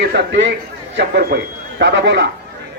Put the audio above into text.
साठी 100 रुपये. दादा बोला.